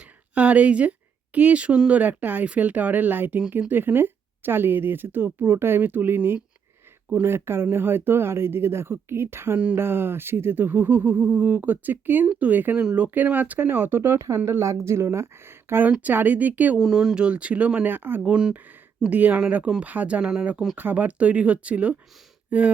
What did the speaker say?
আর এই যে কি সুন্দর একটা আইফেল টাওয়ারের লাইটিং কিন্তু এখানে চালিয়ে দিয়েছে। তো পুরোটাই আমি তুলিনি কোনো এক কারণে হয়তো। আর এইদিকে দেখো কি ঠান্ডা, শীতে তো হু হু হু হু হু করছে, কিন্তু এখানে লোকের মাঝখানে অতটাও ঠান্ডা লাগছিল না, কারণ চারিদিকে উনুন জ্বলছিল, মানে আগুন দিয়ে নানা রকম ভাজা, নানা রকম খাবার তৈরি হচ্ছিল।